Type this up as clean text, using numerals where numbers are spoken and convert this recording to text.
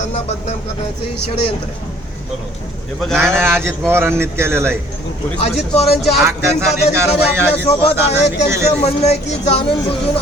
त्यांना बदनाम करण्याचे हे षडयंत्र आहे. हे बघा. नाही नाही, अजित पवारांनीच केलेलं आहे. अजित पवारांचे आज तीन आकाशाने कारवाई पदाधिकारी आपल्या अजित सोबत आहेत. त्यांचं पवारांनी केलेली. म्हणणं आहे की जाणून बुजून.